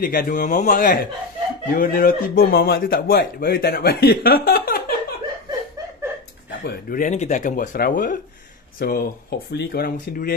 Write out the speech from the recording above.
Dia gaduh dengan mamak kan. Dia order roti bom, mamak tu tak buat. Baru tak nak bayar. Tak apa, durian ni kita akan buat serawa. So hopefully korang musim durian.